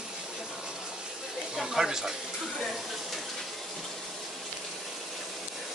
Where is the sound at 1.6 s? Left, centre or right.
Centre.